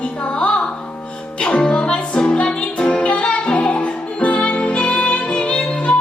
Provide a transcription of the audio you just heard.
이거 평범한 순간이 특별하게 만드는.